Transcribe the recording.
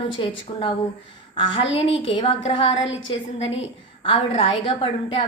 నువ్వు చేర్చుకున్నావు? అహల్య నీకేం అగ్రహారాలు ఇచ్చేసిందని ఆవిడ రాయిగా పడుంటే.